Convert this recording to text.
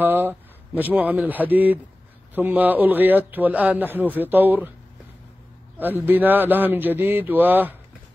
مجموعة من الحديد، ثم ألغيت، والآن نحن في طور البناء لها من جديد.